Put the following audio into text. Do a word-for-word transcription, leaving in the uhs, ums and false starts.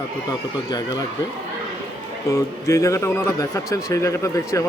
এতটা এতটা জায়গা লাগবে। তো যে জায়গাটা ওনারা দেখাচ্ছেন সেই জায়গাটা দেখছি আমার।